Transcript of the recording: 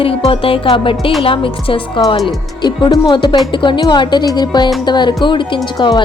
విరిగిపోతాయి కాబట్టి ఇలా మిక్స్ చేసుకోవాలి. ఇప్పుడు మూత పెట్టుకొని వాటర్ ఎగిరిపోయేంత వరకు ఉడికించుకోవాలి.